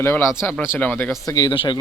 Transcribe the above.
Available আছে। আপনারা চাইলে আমাদের কাছ থেকে এই শাড়িগুলো।